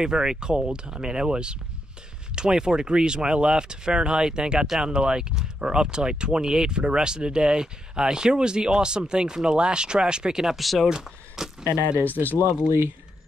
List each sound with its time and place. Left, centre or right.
0.0 s speech: right
10.6 s speech: centre
11.4 s speech: centre
11.8 s speech: left